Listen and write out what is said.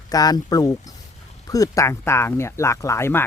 การปลูก พืชต่างๆเนี่ยหลากหลายมาก